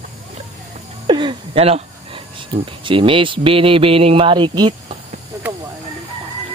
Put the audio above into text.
Yan o. Si Miss Bini Bining Marikit.